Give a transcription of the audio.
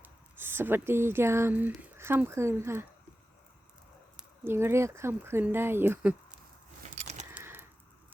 สวัสดียามค่ำคืนค่ะ ยังเรียกค่ำคืนได้อยู่